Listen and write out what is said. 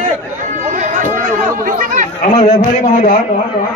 আমাৰ ৰেফাৰী মহোদয়।